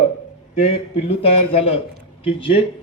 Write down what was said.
ते पिल्लू तयार झालं की जे.